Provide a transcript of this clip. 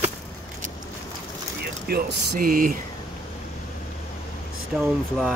You'll see stonefly